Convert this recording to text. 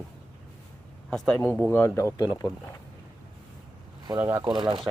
Hasta imong bunga daoto na pod. Muna nga ako na lang siya.